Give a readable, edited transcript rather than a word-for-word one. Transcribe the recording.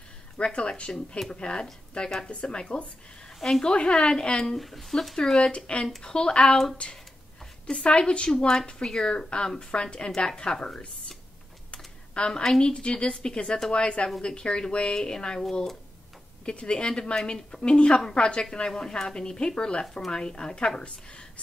Recollection paper pad that I got this at Michael's. And go ahead and flip through it and pull out, decide what you want for your front and back covers. I need to do this because otherwise I will get carried away and I will get to the end of my mini album project and I won't have any paper left for my covers.